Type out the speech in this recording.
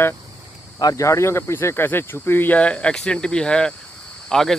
और झाड़ियों के पीछे कैसे छुपी हुई है, एक्सीडेंट भी है आगे।